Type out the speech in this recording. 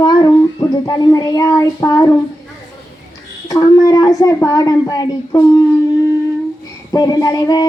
வாரும் புது தலைமுறையாய் பாரும், காமராசர் பாடம் படிக்கும் பெருந்தலைவர்.